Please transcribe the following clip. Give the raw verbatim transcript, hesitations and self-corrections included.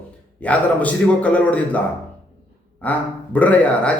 ಯಾವ್ದಾರ ಮಸೀದಿಗೆ ಹೋಗಿ ಕಲ್ಲಲ್ಲಿ ಹೊಡೆದಿದ್ಲಾ? ಹಾಂ, ಬಿಡ್ರಯ್ಯ. ರಾಜ.